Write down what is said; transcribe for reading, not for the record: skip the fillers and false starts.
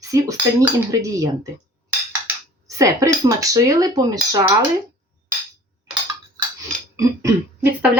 Всі остальні інгредієнти. Все, присмачили, помішали. Відставляємо.